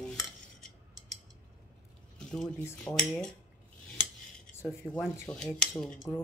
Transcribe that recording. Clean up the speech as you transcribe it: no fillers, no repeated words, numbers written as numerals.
Do this oil. So if you want your hair to grow.